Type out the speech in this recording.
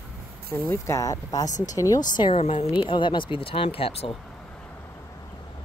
And we've got the bicentennial ceremony. Oh, that must be the time capsule.